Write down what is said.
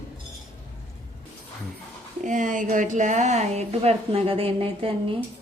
ఇగో ఇట్లా ఎగ్గు పెడుతున్నా కదా, ఎన్నైతే అన్ని.